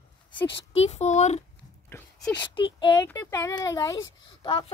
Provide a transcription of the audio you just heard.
64 68 panel है guys. तो आप।